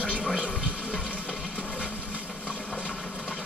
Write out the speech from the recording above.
Por eso.